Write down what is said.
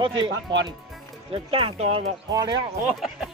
ให้พักผ่อน จะจ้างต่อบอกพอแล้ว โอ้